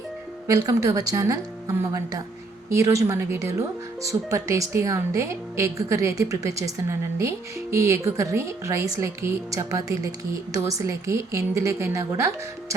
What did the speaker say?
Welcome to our channel అమ్మ వంట. ఈరోజు మన వీడియోలో సూపర్ టేస్టీగా ఉండే ఎగ్ కర్రీ అయితే ప్రిపేర్ చేస్తున్నానండి. ఈ ఎగ్ కర్రీ రైస్లకి, చపాతీలకి, దోశలకి, ఎందులోకైనా కూడా.